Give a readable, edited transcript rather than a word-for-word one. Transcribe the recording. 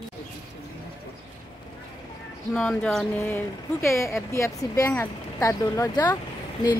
Non jo ne puke HDFC Bank ta dolo jo. Ne.